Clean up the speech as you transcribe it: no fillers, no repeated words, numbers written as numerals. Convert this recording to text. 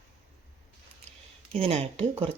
ഇതിനായിട്ട് കുറച്ച്